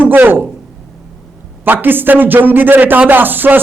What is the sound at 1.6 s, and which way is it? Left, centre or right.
A man's voice, right.